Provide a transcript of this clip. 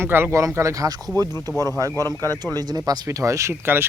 গরমকালে ঘাস খুবই দ্রুত বড় হয়। গরমকালে 40 দিনে 5 ফিট হয়, শীতকালে।